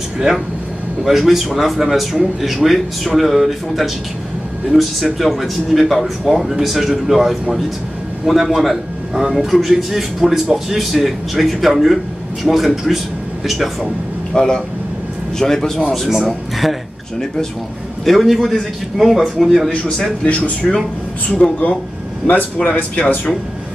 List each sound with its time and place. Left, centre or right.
1.0 s speech: centre
14.3 s a man's voice: centre
16.1 s speech: centre
18.0 s speech: centre
20.2 s speech: left